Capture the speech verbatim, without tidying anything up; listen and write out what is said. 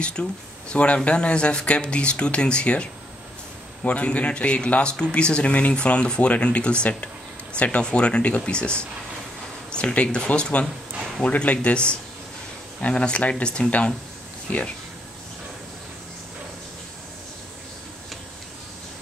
These two. So what I've done is I've kept these two things here. What I'm gonna take last two pieces remaining from the four identical set, set of four identical pieces. So I'll take the first one, hold it like this. I'm gonna slide this thing down here.